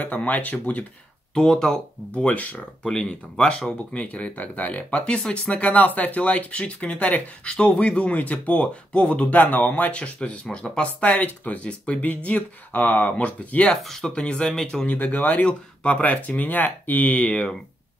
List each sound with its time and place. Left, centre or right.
0.0 s speech: left
1.3 s speech: centre
2.2 s speech: left
2.8 s speech: centre; by 4.8 s left
4.9 s speech: left
10.5 s speech: centre
10.8 s speech: left
13.8 s speech: centre
14.9 s speech: left
17.2 s speech: centre